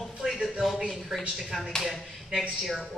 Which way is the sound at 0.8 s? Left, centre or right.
Centre.